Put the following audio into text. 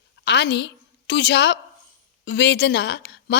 आणि तुझ्या वेदना.